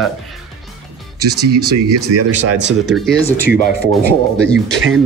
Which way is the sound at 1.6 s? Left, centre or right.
Right.